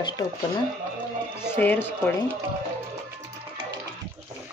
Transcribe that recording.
ಅಷ್ಟು ಉಪ್ಪನ್ನು ಸೇರಿಸ್ಕೊಳ್ಳಿ.